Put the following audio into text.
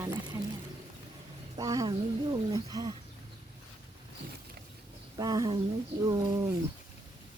นะคะเนี่ย ปลาหางนกยูงนะคะ ปลาหางนกยูง